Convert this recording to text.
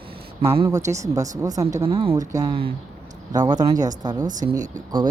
మామూలుగా వచ్చేసి బస్బూసా అంటే కన్నా ఊరికే రవ్వతోనే చేస్తారు. కొవ్వు.